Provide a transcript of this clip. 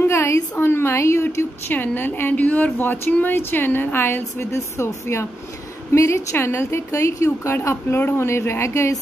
Guys, on my YouTube channel and you are watching my channel IELTS with Sophia. ਮੇਰੇ channel ਤੇ ਕਈ ਕਿਊ card upload ਹੋਣੇ ਰਹਿ ਗਏ।